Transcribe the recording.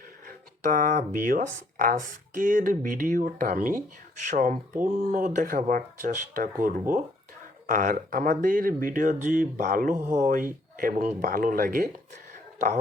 তা বিয়স, আজকের ভিডিওটা আমি সম্পূর্ণ দেখাবার চেষ্টা করব। আর আমাদের ভিডিও যদি ভালো হয় এবং ভালো লাগে তাহলে।